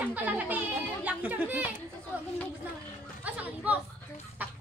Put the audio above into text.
Talaga ni lang dyan eh. Ay, 1,000.